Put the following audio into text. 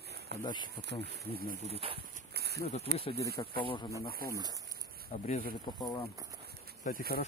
А дальше потом видно будет. Ну, тут высадили, как положено, на холмик. Обрезали пополам. Кстати, хорошо.